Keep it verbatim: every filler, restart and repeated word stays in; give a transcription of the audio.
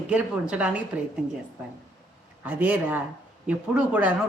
దగ్గర ఉంచడానికి ప్రయత్నం చేస్తాను. అదేరా ఎప్పుడూ కూడాను.